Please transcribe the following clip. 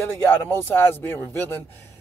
Telling y'all the Most High has been revealing.